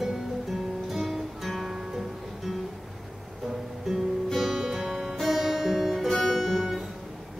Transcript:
(no speech)